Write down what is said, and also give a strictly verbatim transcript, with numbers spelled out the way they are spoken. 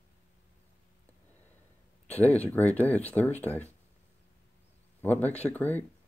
Today is a great day. It's Thursday. What makes it great?